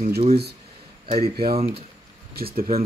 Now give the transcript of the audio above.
Enjoys, 80 pound, just depends.